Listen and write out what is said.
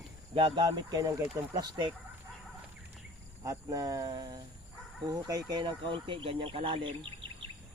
Gagamit kayo ng ganitong plastic at na huhukay kayo ng kaunti, ganyang kalalim.